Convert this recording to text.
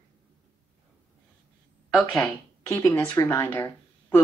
Okay, keeping this reminder. Will